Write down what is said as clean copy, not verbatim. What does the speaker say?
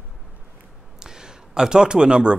I've talked to a number of